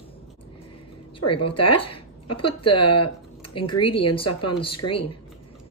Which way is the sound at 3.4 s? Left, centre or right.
Centre.